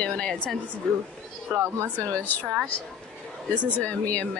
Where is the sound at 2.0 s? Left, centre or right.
Left.